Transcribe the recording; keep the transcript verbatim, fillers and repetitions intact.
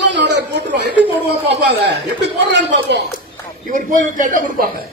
நாடார் போட்டுருவான். எப்படி போடுவான் பாப்பாங்க, எப்படி போடுறான்னு பார்ப்போம். இவர் போய் கேட்டா கொடுப்பாங்க.